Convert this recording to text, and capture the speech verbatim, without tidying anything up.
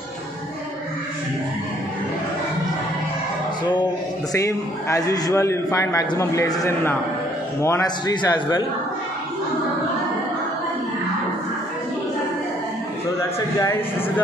So the same as usual, you'll find maximum places in uh, monasteries as well. So that's it guys. This is the